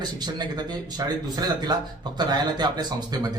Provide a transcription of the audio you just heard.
शिक्षण नाही घेता ते शाळेत दुसऱ्या जातीला, फक्त राहायला ते आपल्या संस्थेमध्ये.